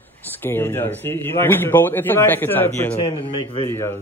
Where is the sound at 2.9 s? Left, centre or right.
Centre.